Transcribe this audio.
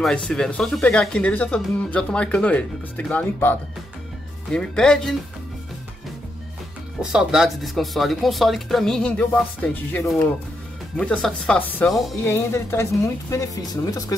Demais esse Venom. Só se eu pegar aqui nele, já tô marcando ele. Depois tem que dar uma limpada. Gamepad. Ou saudades desse console. Um console que pra mim rendeu bastante, gerou muita satisfação e ainda ele traz muito benefício, né? Muitas coisas.